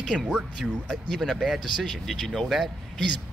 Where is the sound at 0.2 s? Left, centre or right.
Centre.